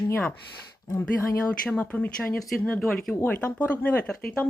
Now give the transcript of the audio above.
Бігання очима, помічання всіх недоліків. Ой, там порох не витертий, там.